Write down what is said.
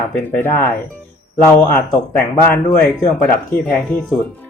เป็นไปได้ เราอาจตกแต่งบ้านด้วยเครื่องประดับที่แพงที่สุด